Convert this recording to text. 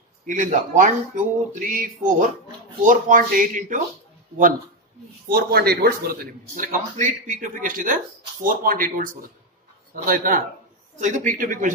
ಇಲ್ಲಿಂದ 1 2 3 4, 4.8 into 1, 4.8 volts ಬರುತ್ತೆ ನಿಮ್ಗೆ. ಅಂದ್ರೆ complete peak to peak ಎಷ್ಟಿದೆ? 4.8 ವೋಲ್ಟ್ಸ್ ಬರುತ್ತೆ. ಅರ್ಥ ಆಯ್ತಾ? ಸೊ ಇದು peak to peak.